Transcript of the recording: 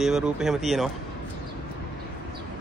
දේව රූප එහෙම තියෙනවා.